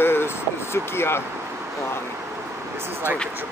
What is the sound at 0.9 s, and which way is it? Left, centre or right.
Speech, left.